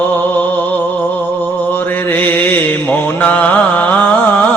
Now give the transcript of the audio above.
রে মোনা।